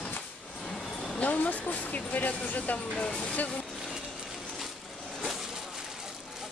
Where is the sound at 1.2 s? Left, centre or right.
Left.